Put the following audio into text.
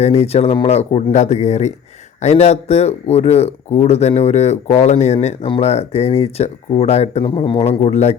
തേനീച്ചകൾ നമ്മളെ കൂടിന്റെ അകത്ത് കയറി. അതിന്റെ അകത്ത് ഒരു കൂട് തന്നെ, ഒരു കോളനി തന്നെ നമ്മളെ തേനീച്ച കൂടായിട്ട് നമ്മൾ മുളം കൂടിലാക്കി.